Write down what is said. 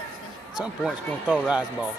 At some point, it's going to throw a rise ball.